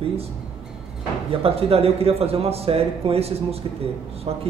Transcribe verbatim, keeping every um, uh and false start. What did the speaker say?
Fiz. E a partir dali eu queria fazer uma série com esses mosquiteiros. Só que